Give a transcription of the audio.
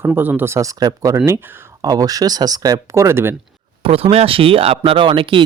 এখন পর্যন্ত সাবস্ক্রাইব করেননি, অবশ্যই সাবস্ক্রাইব করে দিবেন। প্রথমে আসি, আপনারা অনেকেই